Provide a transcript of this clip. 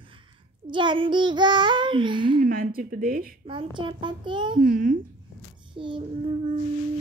Chandigarh. Himachal Pradesh. Himachal Pradesh.